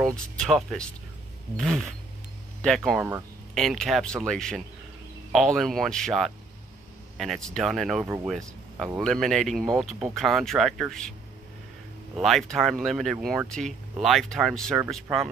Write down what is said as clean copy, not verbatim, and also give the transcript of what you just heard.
World's toughest deck armor encapsulation, all in one shot, and it's done and over with, eliminating multiple contractors, lifetime limited warranty, lifetime service promise.